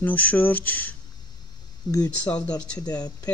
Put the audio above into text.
No search, good solder to the.